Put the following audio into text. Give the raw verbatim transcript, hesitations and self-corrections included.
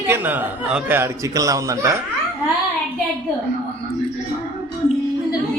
Chicken okay, ఆడికి chicken లా ఉందంట. Egg egg.